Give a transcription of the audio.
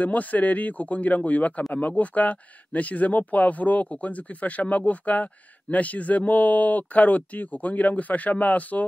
Céleri kuko ngira ngo yubaka amagufwa, nashyizemo poivron kuko nzi ko ifasha amagufwa, nashyizemo karoti kuko ngira ngo ifashe amaso.